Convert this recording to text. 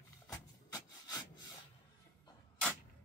(no speech)